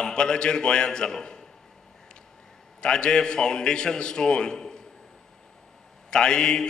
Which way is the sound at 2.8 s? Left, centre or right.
Centre.